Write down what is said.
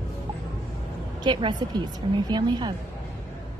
Get recipes from your family hub.